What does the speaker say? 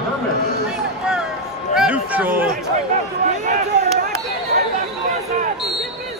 Neutral.